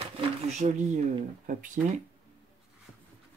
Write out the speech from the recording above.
Avec du joli papier.